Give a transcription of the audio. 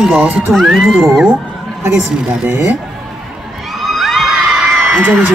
더 소통을 해보도록 하겠습니다. 네. 앉아 계셔.